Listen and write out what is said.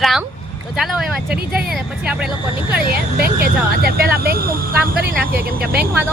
Tram. તો ચાલો, એમાં ચડી જઈએ ને પછી આપણે લોકો નીકળીએ બેંકે જવા. અત્યારે પહેલા બેંકનું કામ કરી નાખીએ, કેમ કે બેંકમાં તો.